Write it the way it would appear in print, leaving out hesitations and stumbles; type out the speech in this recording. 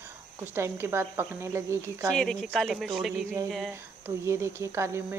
कुछ टाइम के बाद पकने लगेगी काली मिर्च, तब तोड़ ली जाएगी। तो ये देखिए काली मिर्च।